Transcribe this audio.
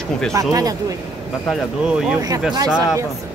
Conversou. Batalhador. Batalhador, e eu conversava.